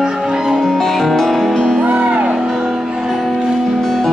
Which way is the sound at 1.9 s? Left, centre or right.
Right.